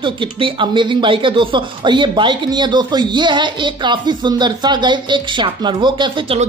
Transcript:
तो कितनी amazing bike है दोस्तों। और ये बाइक नहीं है दोस्तों, ये है एक काफी सुंदर सा गाइस एक शार्पनर। वो कैसे, चलो।